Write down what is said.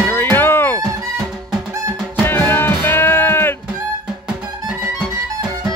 Here we go. Jam it out, man!